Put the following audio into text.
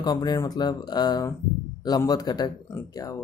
Component मतलब लंबवत घटक, क्या।